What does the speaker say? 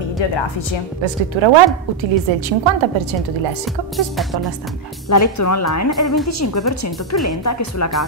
Video grafici. La scrittura web utilizza il 50% di lessico rispetto alla stampa. La lettura online è il 25% più lenta che sulla carta.